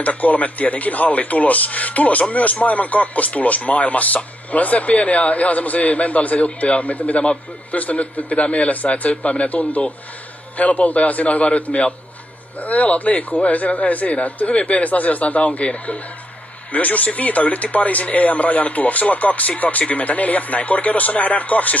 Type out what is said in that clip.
3 tietenkin hallitulos. Tulos on myös maailman kakkostulos maailmassa. No se pieniä ihan semmosia mentaalisia juttuja, mitä mä pystyn nyt pitämään mielessä, että se hyppääminen tuntuu helpolta ja siinä on hyvä rytmi ja jalat liikkuu, ei siinä. Että hyvin pienistä asioista tämä on kiinni kyllä. Myös Jussi Viita ylitti Pariisin EM-rajan tuloksella 2.24. Näin korkeudessa nähdään kaksi.